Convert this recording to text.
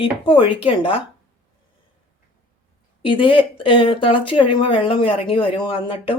ഇപ്പോൾ ഒഴിക്കണ്ട. ഇതേ തിളച്ച് കഴിയുമ്പോൾ വെള്ളം ഇറങ്ങി വരും. എന്നിട്ട്.